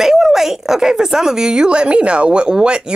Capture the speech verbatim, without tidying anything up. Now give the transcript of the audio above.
May wanna wait. Okay, for some of you, you let me know what, what you